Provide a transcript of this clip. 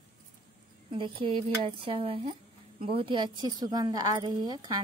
देखिए ये भी अच्छा हुआ है, बहुत ही अच्छी सुगंध आ रही है खाने।